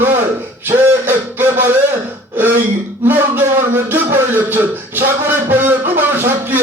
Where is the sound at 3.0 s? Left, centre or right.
Right.